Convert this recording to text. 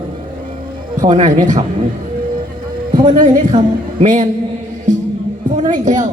ภาวนาอยู่ในถ้ำ ภาวนาอยู่ในถ้ำ แม่น ภาวนาอีกแล้ว